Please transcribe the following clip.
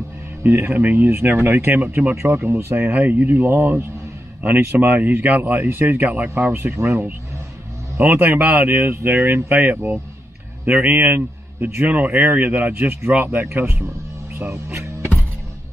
I mean, you just never know. He came up to my truck and was saying, hey, you do lawns? I need somebody. He said he's got like 5 or 6 rentals. The only thing about it is they're in Fayetteville. They're in the general area that I just dropped that customer. So.